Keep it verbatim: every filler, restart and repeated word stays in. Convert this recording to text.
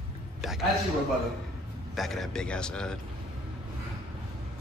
Back of that, back of that big ass head.